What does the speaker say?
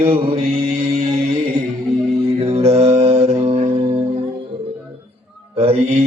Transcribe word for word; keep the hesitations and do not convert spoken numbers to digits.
Duri duraro.